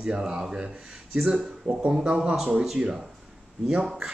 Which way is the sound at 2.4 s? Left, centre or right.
Centre.